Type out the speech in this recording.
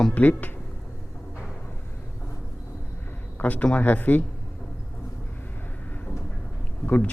Complete, customer happy, good.